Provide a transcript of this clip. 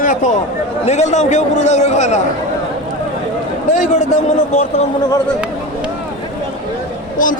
এত লেগাল দাম কেউ কোনো দাম হয় না। এই গোটের দাম মনে বর্তমান মনে করো।